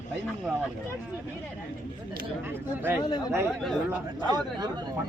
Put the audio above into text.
Timing రావాలి కదా.